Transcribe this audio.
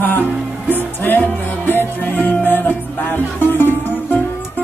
Tenderly dreaming about you.